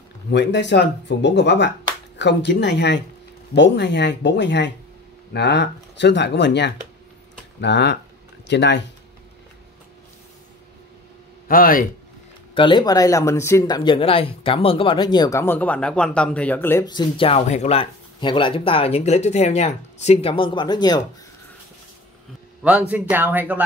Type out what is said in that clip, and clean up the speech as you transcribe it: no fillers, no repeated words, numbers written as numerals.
Nguyễn Thái Sơn, phường 4 Gò Vấp ạ. 0922 422 422. Đó, số điện thoại của mình nha. Đó, trên đây. Thôi, clip ở đây là mình xin tạm dừng ở đây. Cảm ơn các bạn rất nhiều, cảm ơn các bạn đã quan tâm theo dõi clip. Xin chào, hẹn gặp lại. Hẹn gặp lại chúng ta ở những clip tiếp theo nha. Xin cảm ơn các bạn rất nhiều. Vâng, xin chào, hẹn gặp lại.